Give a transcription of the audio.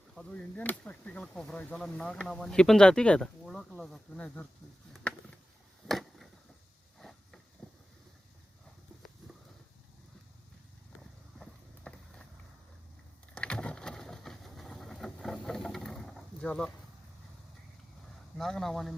हा जो Indian spectacled cobra आहे, ज्याला नाग नावाने ही पण जाते काय आता? ओळखला जातो, नाही धरतोय. ज्याला नाग नावाने.